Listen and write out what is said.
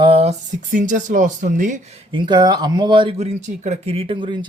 6 ఇంచెస్లో వస్తుంది. ఇంకా అమ్మవారి గురించి ఇక్కడ కిరీటం గురించి.